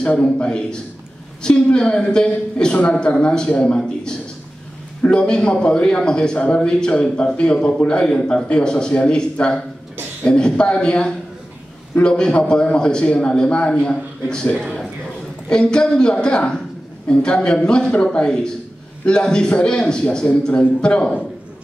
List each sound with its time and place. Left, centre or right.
0.0 s a man's voice: left
14.6 s a sound: centre
15.5 s a man's voice: centre